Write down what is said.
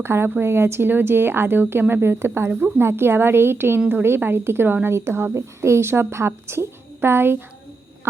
খারাপ হয়ে গেছিলো যে আদৌ কি আমরা বেরোতে পারবো, নাকি আবার এই ট্রেন ধরেই বাড়ির দিকে রওনা দিতে হবে। তো এইসব ভাবছি। প্রায়।